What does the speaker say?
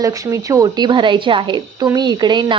लक्ष्मीची ओटी भरायची आहे. तुम्ही इकडे.